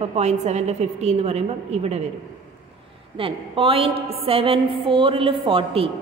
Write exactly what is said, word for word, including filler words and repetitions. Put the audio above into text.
അപ്പോൾ പോയിൻറ്റ് സെവനിൽ ഫിഫ്റ്റി എന്ന് പറയുമ്പം ഇവിടെ വരും. Then point seven ഫോറിൽ ഫോർട്ടി.